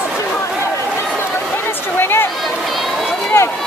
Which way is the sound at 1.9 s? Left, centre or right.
Left.